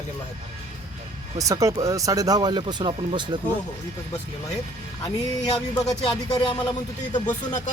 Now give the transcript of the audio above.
आलेलो आहे. मग सकाळ 10:30 वाजल्यापासून आपण बसलेत ना? हो, इथंच बसलेलो आहे आणि ह्या विभागाचे अधिकारी आम्हाला म्हणतो ते इथं बसू नका.